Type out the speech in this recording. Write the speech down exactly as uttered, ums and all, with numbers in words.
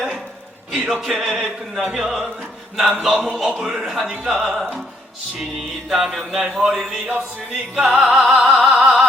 이렇게 끝나면 난 너무 억울하니까 신이 있다면 날 버릴 리 없으니까.